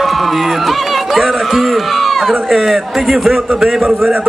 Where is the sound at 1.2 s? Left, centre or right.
Centre.